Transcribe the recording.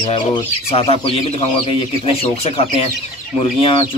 है वो साथ आपको ये भी दिखाऊंगा कि ये कितने शौक से खाते हैं मुर्गियाँ।